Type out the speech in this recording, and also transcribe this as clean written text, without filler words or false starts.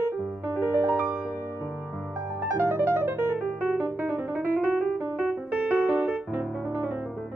(no speech)